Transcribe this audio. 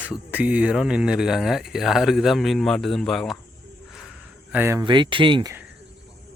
சுற்றிரும் நின்று இருக்காங்க. யாருக்கு தான் மீன் மாட்டுதுன்னு பார்க்கலாம். I am waiting.